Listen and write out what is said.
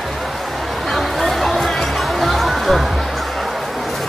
Hồng lúa phô mai 6 lớp.